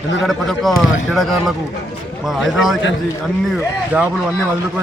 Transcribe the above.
ఎందుకంటే ప్రతి ఒక్క క్రీడాకారులకు మా హైదరాబాద్ నుంచి అన్ని జాబులు అన్ని వదులుకొని.